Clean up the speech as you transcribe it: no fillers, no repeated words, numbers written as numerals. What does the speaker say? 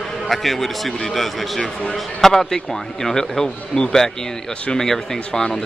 I can't wait to see what he does next year for us. How about Daquon? You know, he'll move back in, assuming everything's fine on the